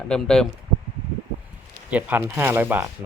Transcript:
เดิมๆ 7,500 บาท